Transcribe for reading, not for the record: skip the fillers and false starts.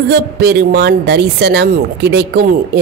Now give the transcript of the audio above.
முருகப்பெருமான் தரிசனம் கிடைக்கும்.